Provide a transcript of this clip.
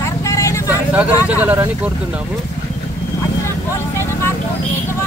సహకరించగలరని కోరుతున్నాము.